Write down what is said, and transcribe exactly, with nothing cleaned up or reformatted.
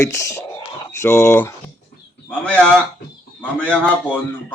So, mamaya, mamayang hapon,